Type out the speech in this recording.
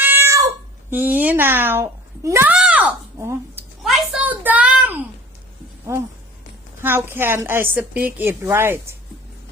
หีหนาว No! โอ้ Why so dumb? โอ้ How can I speak it right?